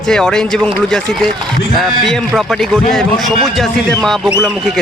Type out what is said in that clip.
Orange এবং blue জার্সিতে BM property Garia এবং সবুজ জার্সিতে মা বগুলামুখী।